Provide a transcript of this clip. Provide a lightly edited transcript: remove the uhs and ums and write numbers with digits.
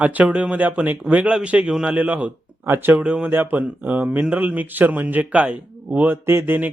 आजच्या व्हिडिओमध्ये आपण एक वेगळा विषय घेऊन आलेलो आहोत. आजच्या व्हिडिओमध्ये आपण मिनरल मिक्सचर म्हणजे काय व ते देणे.